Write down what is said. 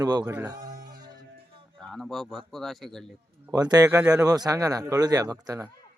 अनुभव घडला? अनुभव भरपूर असे घडले. कोणता एखादा अनुभव सांगा ना, कळू द्या भक्तांना.